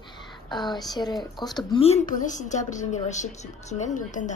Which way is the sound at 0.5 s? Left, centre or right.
Centre.